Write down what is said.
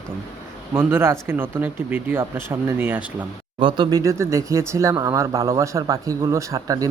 বন্ধুরা, আজকে নতুন একটি ভিডিও আপনার সামনে নিয়ে আসলাম। গত ভিডিওতে দেখিয়েছিলাম আমার ভালোবাসার পাখিগুলো 7টা ডিম।